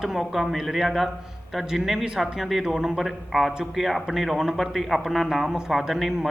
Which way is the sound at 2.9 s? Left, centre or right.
Centre.